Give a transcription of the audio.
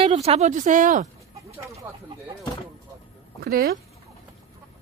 잡아주세요. 못 잡을 것 같은데 어려울 것 같은데. 그래요?